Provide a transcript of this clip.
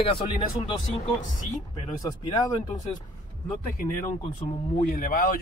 De gasolina es un 2.5, sí, pero es aspirado, entonces no te genera un consumo muy elevado.